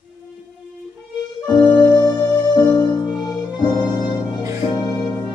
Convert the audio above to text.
(no speech)